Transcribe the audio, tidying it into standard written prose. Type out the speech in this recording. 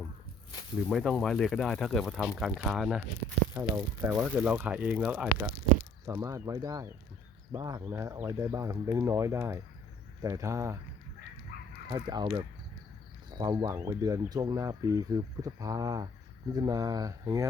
หรือไม่ต้องไว้เลยก็ได้ ถ้าเกิดว่าทำการค้านะ แต่ว่าถ้าเกิดเราขายเองแล้วอาจจะสามารถไว้ได้ บ้างนะเอาไว้ได้บ้างได้น้อยได้ แต่ถ้าจะเอาแบบ ความหวังไปเดือนช่วงหน้าปีคือพฤษภามิถุนาอย่างเงี้ย